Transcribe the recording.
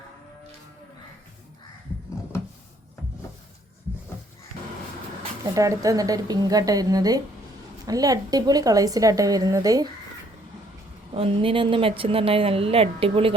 എന്നിട്ട് അടുത്ത് വന്നിട്ട് ഒരു പിങ്കാട്ടോ വരുന്നത്. നല്ല അടിപൊളി കളേഴ്സിലാട്ടോ വരുന്നത്. ഒന്നിനൊന്ന് മെച്ചെന്ന് പറഞ്ഞാൽ നല്ല അടിപൊളി.